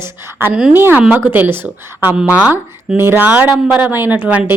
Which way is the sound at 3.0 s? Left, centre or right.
Right.